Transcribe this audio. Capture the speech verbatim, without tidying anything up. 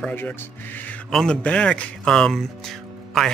projects. On the back, um, I